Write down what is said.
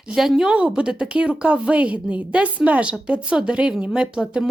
Для нього буде такий рукав вигідний. Десь в межах 500 гривень ми платимо.